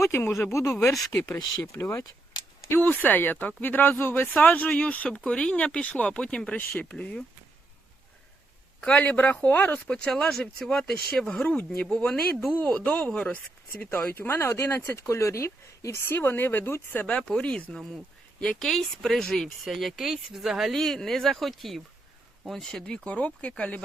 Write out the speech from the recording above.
Потім уже буду вершки прищіплювати. І усе я так відразу висаджую, щоб коріння пішло, а потім прищіплюю. Калібрахоа розпочала живцювати ще в грудні, бо вони довго розцвітають. У мене 11 кольорів, і всі вони ведуть себе по-різному. Якийсь прижився, якийсь взагалі не захотів. Вон ще дві коробки.